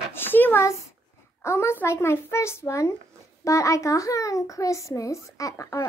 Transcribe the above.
She was almost like my first one, but I got her on Christmas at our